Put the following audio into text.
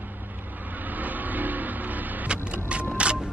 (no speech)